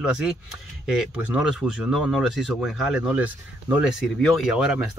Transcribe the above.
Así, pues no les funcionó, no les hizo buen jale, no les sirvió y ahora me está.